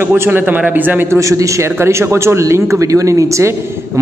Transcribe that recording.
શકો છો અને તમારા બીજા મિત્રો સુધી શેર કરી શકો છો. લિંક વિડીયોની નીચે.